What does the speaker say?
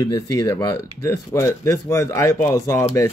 This either, but this one's eyeball's all messed.